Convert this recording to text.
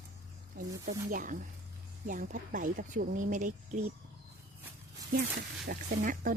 อันนี้ต้นยาง ยางพัดใบกับช่วงนี้ไม่ได้กรีด เนี่ยค่ะ ลักษณะต้น